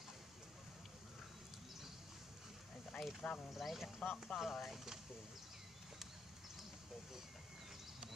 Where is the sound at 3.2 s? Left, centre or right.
Left.